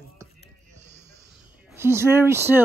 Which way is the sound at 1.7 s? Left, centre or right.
Centre.